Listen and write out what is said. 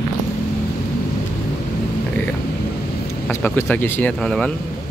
Iya. Mas Bagus lagi sini teman-teman.